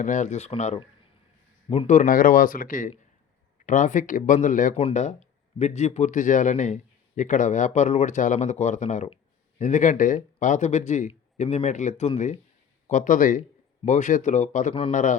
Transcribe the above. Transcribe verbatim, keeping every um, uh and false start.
నిర్ణయాలు తీసుకున్నారు. గుంటూరు నగరవాసులకి ట్రాఫిక్ ఇబ్బందులు లేకుండా బ్రిడ్జి పూర్తి చేయాలని ఇక్కడ వ్యాపారులు కూడా చాలామంది కోరుతున్నారు. ఎందుకంటే పాత బ్రిడ్జి ఎనిమిది మీటర్లు ఎత్తుంది, కొత్తది భవిష్యత్తులో పదకొండున్నర.